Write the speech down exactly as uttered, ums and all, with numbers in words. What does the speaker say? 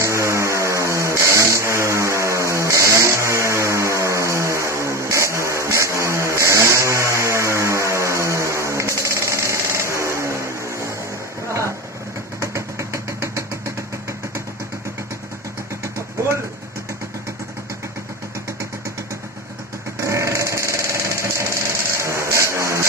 Ngebul.